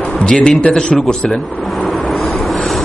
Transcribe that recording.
যে দিনটাতে শুরু করছিলেন।